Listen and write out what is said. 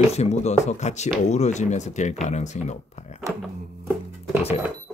열쇠 묻어서 같이 어우러지면서 될 가능성이 높아요. 보세요.